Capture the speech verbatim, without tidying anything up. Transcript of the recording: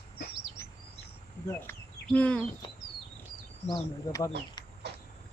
হুম। না না, এটা বাড়ি।